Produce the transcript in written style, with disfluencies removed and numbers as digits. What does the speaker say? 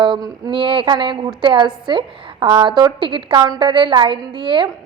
নিয়ে এখানে ঘুরতে আসছে। তো টিকিট কাউন্টারে লাইন দিয়ে।